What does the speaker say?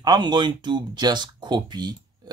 I'm going to just copy.